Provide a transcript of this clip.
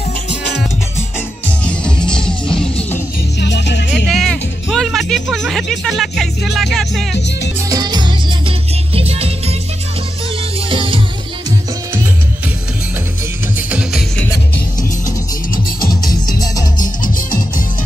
ये दे, फूलमती, फूलमती, तोला कैसे लगत हे?